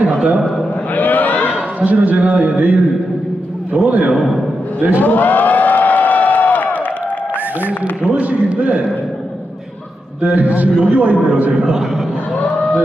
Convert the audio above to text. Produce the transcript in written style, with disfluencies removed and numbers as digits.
갈까요? 아니요. 사실은 제가 내일 결혼해요. 내일 지금 결혼식인데, 네, 지금 여기 와 있네요, 제가. 네.